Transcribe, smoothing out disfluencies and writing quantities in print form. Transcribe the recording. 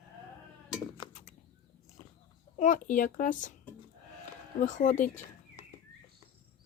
О, і якраз виходить.